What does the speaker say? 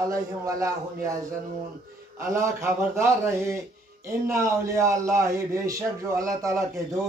अलैहिम वला हुम यहज़नून। अल्लाह खबरदार रहे, इन्ना औलिया अल्लाह, बेशक जो अल्लाह ताला के दोस्त।